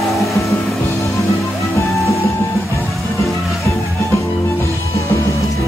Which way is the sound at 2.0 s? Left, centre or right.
Left.